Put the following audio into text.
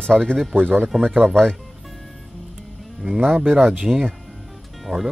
Aqui depois. Olha como é que ela vai na beiradinha. Olha.